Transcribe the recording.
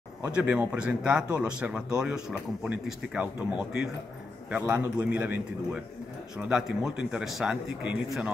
Oggi abbiamo presentato l'osservatorio sulla componentistica automotive per l'anno 2022. Sono dati molto interessanti che iniziano